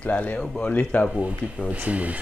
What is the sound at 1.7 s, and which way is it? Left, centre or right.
Speech, right.